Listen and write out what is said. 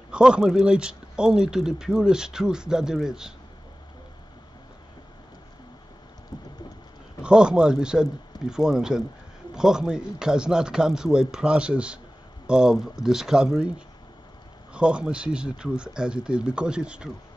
Chochmah relates only to the purest truth that there is. Chochmah, as we said before, and I said, Chochmah has not come through a process of discovery. Chochmah sees the truth as it is because it's true.